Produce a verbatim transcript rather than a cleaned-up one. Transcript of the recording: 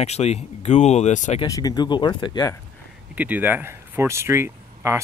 Actually Google this. I guess you can Google Earth it. Yeah, you could do that. fourth Street.